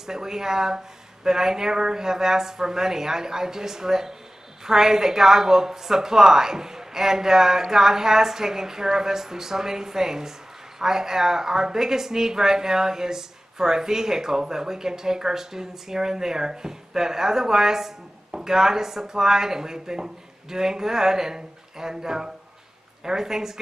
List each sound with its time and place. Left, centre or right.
0.0 s a woman's voice: centre